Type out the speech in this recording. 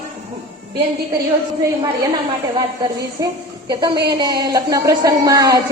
બેન દીકરીઓ છે, મારે એના માટે વાત કરવી છે કે તમે એને લગ્ન પ્રસંગમાં.